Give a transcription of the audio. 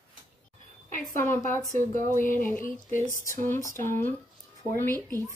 Alright, so I'm about to go in and eat this Tombstone 4-meat pizza.